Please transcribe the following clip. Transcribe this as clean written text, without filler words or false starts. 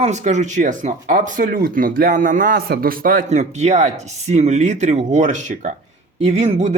Вам скажу чесно, абсолютно для ананаса достатньо 5-7 літрів горщика. І він буде.